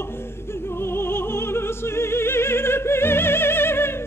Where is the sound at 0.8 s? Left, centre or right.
Left.